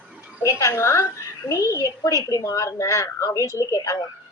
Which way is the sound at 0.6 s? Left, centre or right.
Left.